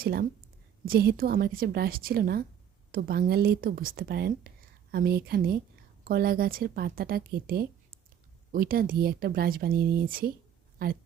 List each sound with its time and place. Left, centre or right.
0.0 s speech: right